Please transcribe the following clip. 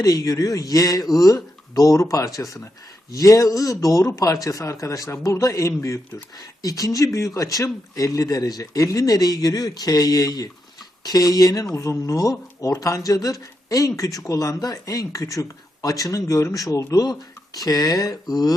Nereyi görüyor? YI doğru parçasını. YI doğru parçası arkadaşlar burada en büyüktür. İkinci büyük açım 50 derece. 50 nereyi görüyor? KY'yi. KY'nin uzunluğu ortancadır. En küçük olan da en küçük açının görmüş olduğu KI.